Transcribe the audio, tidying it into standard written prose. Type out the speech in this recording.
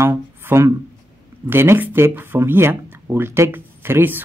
Now from the next step, from here we'll take 3.